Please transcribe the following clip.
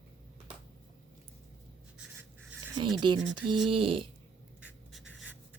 ให้เด่นที่